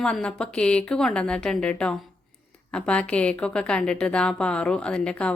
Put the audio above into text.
വന്നപ്പോൾ കേക്ക് കൊണ്ടുവന്നിട്ടുണ്ട് കേട്ടോ. അപ്പോൾ ആ കേക്കൊക്കെ കണ്ടിട്ട് ഇതാ പാറു അതിന്റെ.